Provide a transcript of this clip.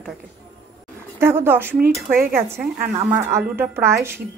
দেখো 10 মিনিট হয়ে গেছে অ্যান্ড আমার আলুটা প্রায় সিদ্ধ।